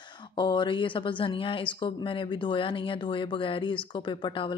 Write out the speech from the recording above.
और ये सब धनिया है, इसको मैंने अभी धोया नहीं है, धोए बगैर ही इसको पेपर टॉवल।